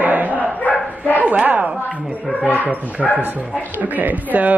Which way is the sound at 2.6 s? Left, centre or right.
Right.